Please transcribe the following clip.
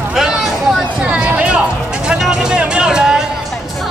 没有，你看到那边有没有人？